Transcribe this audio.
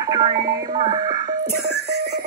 Stream.